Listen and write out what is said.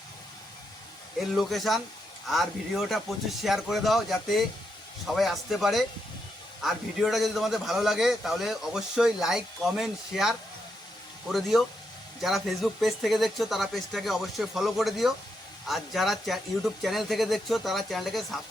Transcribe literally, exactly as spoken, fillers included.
এর লোকেশান। আর ভিডিওটা প্রচুর শেয়ার করে দাও যাতে সবাই আসতে পারে। আর ভিডিওটা যদি তোমাদের ভালো লাগে তাহলে অবশ্যই like, comment, share করে দিও। যারা ফেসবুক পেজ থেকে দেখছো তারা পেজটাকে অবশ্যই ফলো করে দিও। আর যারা ইউটিউব চ্যানেল থেকে দেখছো তারা চ্যানেলটাকে সাবস্ক্রাইব।